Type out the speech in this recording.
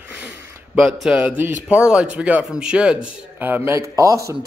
But these Parlites we got from Sheds make awesome